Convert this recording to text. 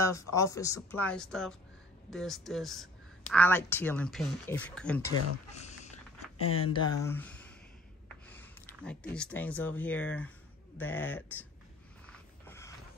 Office supply stuff. This. I like teal and pink, if you couldn't tell. And like these things over here that.